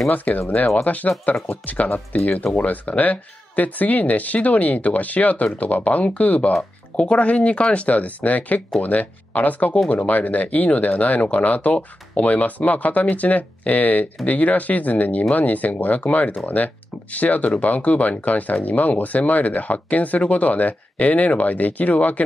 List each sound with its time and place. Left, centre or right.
0.1 s speech: left